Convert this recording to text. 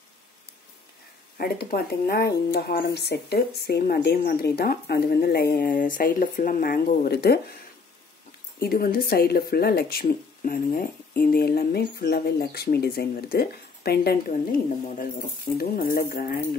அடுத்து பார்த்தீங்கன்னா இந்த ஹாரம் செட்டு சேம் அதே மாதிரி தான். அது வந்து சைடில் ஃபுல்லாக மேங்கோ வருது. இது வந்து சைடில் ஃபுல்லாக லக்ஷ்மி பாருங்க. இது எல்லாமே ஃபுல்லாகவே லக்ஷ்மி டிசைன் வருது. பெண்டன்ட் வந்து இந்த மாடல் வரும். இதுவும் நல்ல கிராண்ட்.